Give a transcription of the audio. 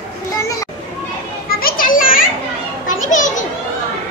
अबे चल ना, पानी पिएगी।